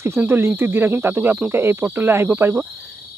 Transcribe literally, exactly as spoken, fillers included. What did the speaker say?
ডিছক্ৰিপশ্যনটো লিংকটো দি ৰাখিম, তাতো গৈ আপোনালোকে এই পৰ্টেললৈ আহিব পাৰিব।